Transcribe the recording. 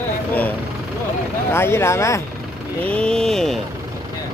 เออ มาอีหลามา นี่